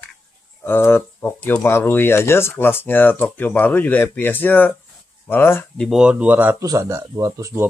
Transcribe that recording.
Tokyo Marui aja, sekelasnya Tokyo Marui juga FPS-nya malah di bawah 200, ada 220.